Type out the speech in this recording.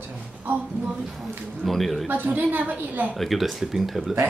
Oh, no need for you. No need already. But today never eat leh. I give the sleeping tablet.